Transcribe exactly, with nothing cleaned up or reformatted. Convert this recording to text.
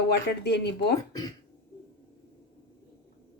Water দিয়ে নিব।